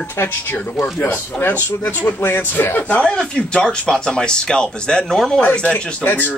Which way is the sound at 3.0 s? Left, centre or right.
Centre.